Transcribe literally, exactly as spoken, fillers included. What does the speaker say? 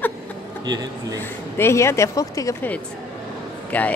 Hier hinten links. Der hier, der fruchtige Pilz. Geil.